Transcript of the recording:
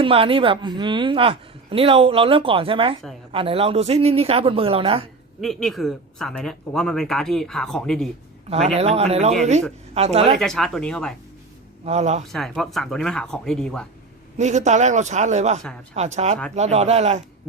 มานี่แบบอื้อหืออ่ะอันนี้เราเริ่มก่อนใช่ไหม ใช่ครับ อ่ะไหนลองดูซินี่การ์ดบนมือเรานะ นี่คือสามใบเนี้ยผมว่ามันเป็นการ์ดที่หาของได้ดี อ่ะ ใบเนี้ย ไหนลองอ่ะไหนลองดูดิ มันแย่ที่สุด ผม อ่ะตอนแรก ก็เลยจะชาร์จตัวนี้เข้าไป อ๋อเหรอ ใช่เพราะสามตัวนี้มันหาของได้ดีกว่า นี่คือตาแรกเราชาร์จเลยป่ะ ใช่ครับ อ่ะชาร์จ ชาร์จ แล้ว draw ได้อะไร